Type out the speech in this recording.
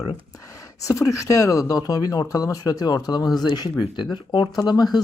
0-3T aralığında otomobilin ortalama sürati ve ortalama hızı eşit büyüklüktedir. Ortalama hız